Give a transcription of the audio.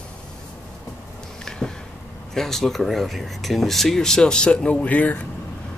Guys, look around here. Can you see yourself sitting over here?